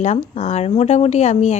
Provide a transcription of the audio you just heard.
আর মোটামুটি আমি।